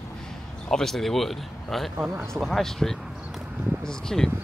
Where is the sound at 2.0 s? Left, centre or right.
Right.